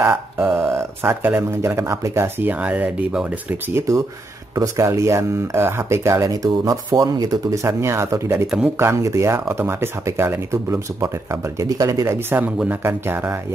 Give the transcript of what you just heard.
Saat kalian menjalankan aplikasi yang ada di bawah deskripsi itu, terus kalian HP kalian itu not found gitu tulisannya atau tidak ditemukan gitu ya, otomatis HP kalian itu belum support nirkabel. Jadi kalian tidak bisa menggunakan cara